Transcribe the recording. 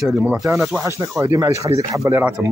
سليم والله أنا توحشناك خويا، ديما معليش خلي ديك الحبة اللي راه.